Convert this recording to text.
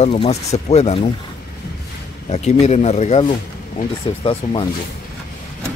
Lo más que se pueda, ¿no? Aquí miren a regalo, donde se está asomando.